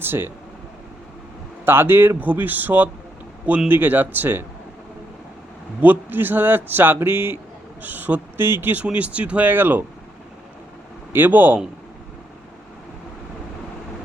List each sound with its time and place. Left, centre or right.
0.0 s speech: right
1.6 s speech: right
5.8 s speech: right
8.8 s speech: right
11.1 s speech: right